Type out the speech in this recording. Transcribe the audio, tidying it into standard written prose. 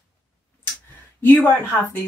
You won't have these.